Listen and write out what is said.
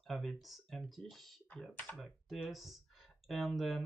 have it empty, yep, like this. And then